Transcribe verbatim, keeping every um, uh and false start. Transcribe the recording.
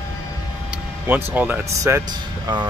Once all that's set, um,